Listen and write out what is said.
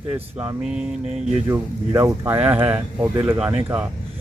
इस्लामी ने ये जो बीड़ा उठाया है पौधे लगाने का,